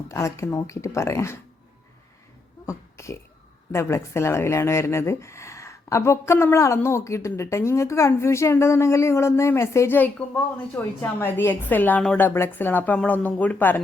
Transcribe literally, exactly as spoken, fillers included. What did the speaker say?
അളക്കി നോക്കിയിട്ട് പറയാം. Okay, double X L അളവിലാണ് വരുന്നത്. അപ്പോൾ ഒക്കെ നമ്മൾ അളന്ന് നോക്കിയിട്ടുണ്ട് കേട്ടോ. നിങ്ങൾക്ക് കൺഫ്യൂഷൻ ഉണ്ടെന്നുണ്ടെങ്കിൽ നിങ്ങളൊന്ന് മെസ്സേജ് അയക്കുമ്പോൾ ഒന്ന് ചോദിച്ചാൽ മതി, എക്സ് എൽ ആണോ double X L ആണോ. അപ്പോൾ നമ്മളൊന്നും കൂടി പറഞ്ഞു.